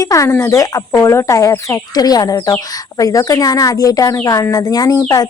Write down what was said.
ഈ കാണുന്നത് Apollo tyre factory ആണ് കേട്ടോ. അപ്പോൾ ഇതൊക്കെ ഞാൻ ആദ്യമായിട്ടാണ് കാണുന്നത്. ഞാൻ ഈ